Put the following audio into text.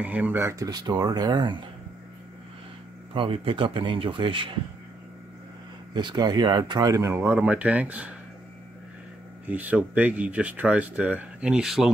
Him back to the store there and probably pick up an angelfish. This guy here, I've tried him in a lot of my tanks. He's so big, he just tries to, any slow